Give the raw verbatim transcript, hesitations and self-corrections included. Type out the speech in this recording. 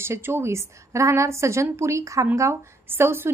चोवीस, राहणार सजनपुरी, खामगाव, सौ.